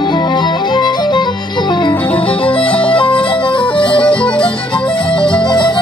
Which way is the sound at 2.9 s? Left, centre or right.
Left.